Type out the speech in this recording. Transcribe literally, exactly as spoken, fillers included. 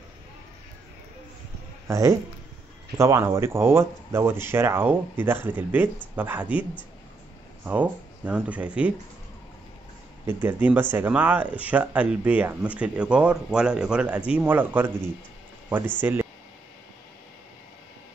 اهي. وطبعا هوريكم اهوت دوت الشارع اهو، دي دخلة البيت، باب حديد اهو زي ما أنتم شايفين. للجادين بس يا جماعة، الشقة للبيع مش للإيجار، ولا الإيجار القديم ولا الإيجار الجديد. وادي السلم.